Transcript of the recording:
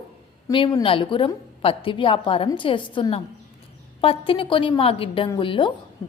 మేము నలుగురం పత్తి వ్యాపారం చేస్తున్నాం. పత్తిని కొని మా గిడ్డంగుల్లో.